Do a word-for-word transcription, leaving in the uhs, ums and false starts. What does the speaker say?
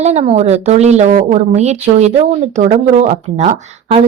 நம்ம ஒரு தொழிலோ ஒரு முயற்சியோ ஏதோ ஒன்று தொடங்குறோம் அப்படின்னா அது.